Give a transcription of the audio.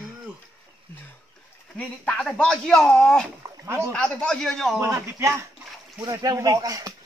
Ninh daaux daaih mborqv yie oc. Daaux daaih mborqv yie nyei oc. Mbuo naaiv biaav, mbuo naaiv biaav mbuo mingh.